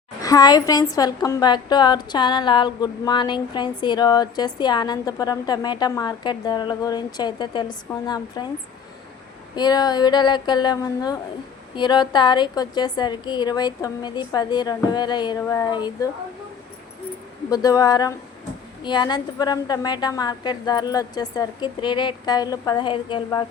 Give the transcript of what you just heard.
Hi friends, welcome back to our channel. All good morning friends. ఈరోజు వచ్చేసి అనంతపురం టమాటా market ధరల గురించి అయితే తెలుసుకుందాం ఫ్రెండ్స్. ఈరోజు వీడియోలోకి వెళ్ళే ముందు ఈరోజు తారీఖు వచ్చేసరికి 29/10/2025 బుధవారం. ఈ అనంతపురం టమాటా మార్కెట్ ధరలు వచ్చేసరికి 3 రేట్ కాయలు 15 కేజీల బాక్స్.